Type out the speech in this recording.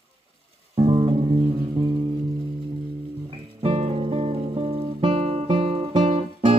(no speech)